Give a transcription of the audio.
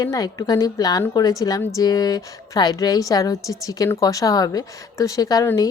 না একটুখানি প্ল্যান করেছিলাম যে ফ্রাইড রাইস আর হচ্ছে চিকেন কষা হবে, তো সে কারণেই।